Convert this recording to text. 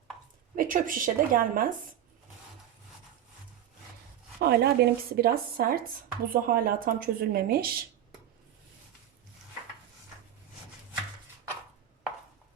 Ve çöp şişe de gelmez. Hala benimkisi biraz sert. Buzu hala tam çözülmemiş.